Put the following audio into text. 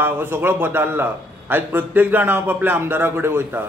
हो सगळो बदल्ला. आयज प्रत्येक जाण आपापल्या आमदारा कडेन वयता.